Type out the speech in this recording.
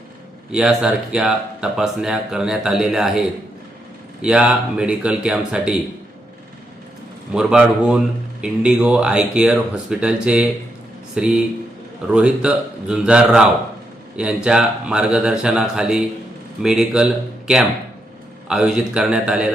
यासारख्या तपासण्या करण्यात आलेल्या आहेत. या मेडिकल कॅम्पसाठी मुरबाडहून इंडिगो I care हॉस्पिटलचे श्री रोहित झुंजारराव यांच्या मार्गदर्शनाखाली मेडिकल कॅम्प आयोजित करण्यात आलेला.